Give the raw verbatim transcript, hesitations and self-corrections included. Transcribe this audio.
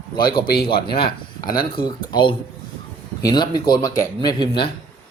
ร้อยกว่าปีก่อนใช่ไหมอันนั้นคือเอา หินรับมีดโกนมาแกะเป็นแม่พิมพ์นะ